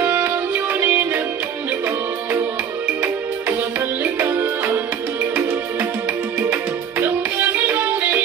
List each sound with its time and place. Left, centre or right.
0.0 s music: right
4.0 s music: right
6.5 s music: right